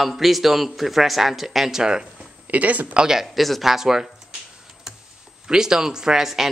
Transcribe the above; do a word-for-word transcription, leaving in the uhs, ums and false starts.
Um, please don't press enter. It is okay. This is password. Please don't press enter.